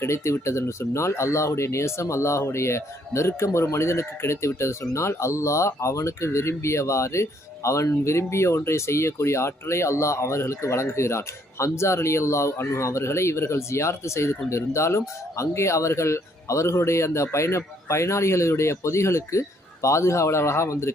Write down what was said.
கிடைத்து விட்டது என்று சொன்னால், அல்லாஹுடைய நேசம், அல்லாஹுடைய நெருக்கம் ஒரு மனிதனுக்கு கிடைத்து விட்டது சொன்னால், அல்லாஹ் அவனுக்கு விரும்பியவாறு அவன் விரும்பிய ஒன்றை செய்யக்கூடிய ஆற்றலை அல்லாஹ் அவர்களுக்கு வழங்குகிறான். ஹம்சா ரலியல்லாஹு அன்ஹு அவர்களை இவர்கள் ஜியாரத்து செய்து கொண்டிருந்தாலும் அங்கே அவர்கள் அவர்களுடைய அந்த பயனாளிகளுடைய பொதிகளுக்கு பாதுகாவலராக வந்திருக்கிறார்.